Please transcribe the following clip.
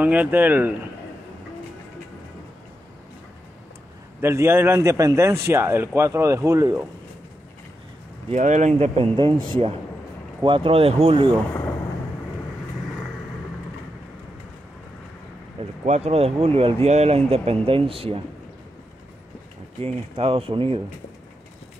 Es del Día de la Independencia, el 4 de julio. Día de la Independencia, 4 de julio. El 4 de julio, el Día de la Independencia, aquí en Estados Unidos.